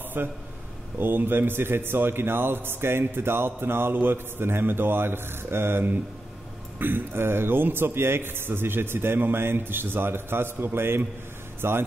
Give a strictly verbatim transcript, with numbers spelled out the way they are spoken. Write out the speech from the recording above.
Und wenn man sich jetzt die original gescannten Daten anschaut, dann haben wir hier eigentlich ähm, ein rundes Objekt. Das ist jetzt in dem Moment ist das eigentlich kein Problem. Das